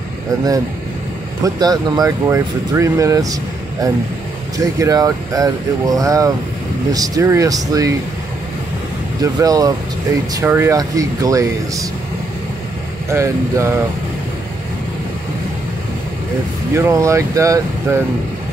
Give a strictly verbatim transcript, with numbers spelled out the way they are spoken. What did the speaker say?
And then put that in the microwave for three minutes and take it out, and it will have mysteriously developed a teriyaki glaze. And uh, if you don't like that, then